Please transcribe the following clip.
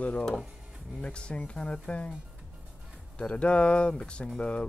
Little mixing kind of thing. Da da da, mixing the